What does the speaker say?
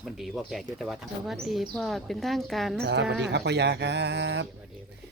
มันดีบ่แพ้อยู่แต่ว่าทาง สวัสดีพ่อเป็นทางการนะจ้า ครับสวัสดีครับพ่อยาครับ สวัสดีสวัสดี